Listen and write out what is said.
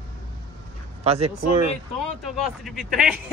Fazer curva. Eu sou meio tonto, eu gosto de bitrem.